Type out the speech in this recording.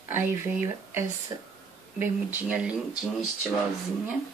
Aí veio essa bermudinha lindinha, estilosinha.